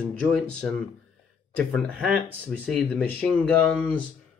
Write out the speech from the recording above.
And joints and different hats. We see the machine guns.